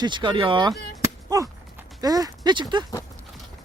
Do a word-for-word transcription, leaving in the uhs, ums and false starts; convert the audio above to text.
Şey çıkar ya. Oh. Ee, ne çıktı?